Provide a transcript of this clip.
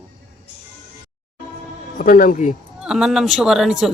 আপনার নাম কি? আমার নাম শোভারানী।